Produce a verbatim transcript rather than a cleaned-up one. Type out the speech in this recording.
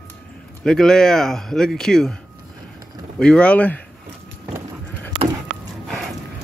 Look at Leal. Look at Q. We rolling?